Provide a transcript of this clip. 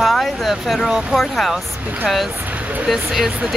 By the federal courthouse because this is the